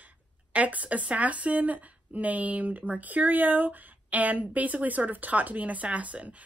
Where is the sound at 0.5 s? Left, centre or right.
Right.